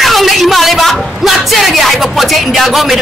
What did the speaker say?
ꯄꯨꯝꯅꯃꯛꯅ ꯏꯃꯥ ꯂꯩꯕꯥꯛ ꯉꯥꯛꯆꯔꯒꯦ ꯍꯥꯏꯕ ꯄꯣꯠꯁꯦ ꯏꯟꯗꯤꯌꯥ ꯒꯣꯔꯃꯦꯟ꯫